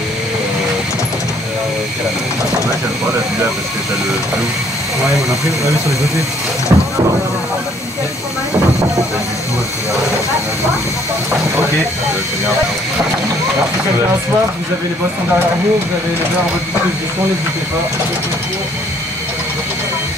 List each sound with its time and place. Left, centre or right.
6.7 s boat: right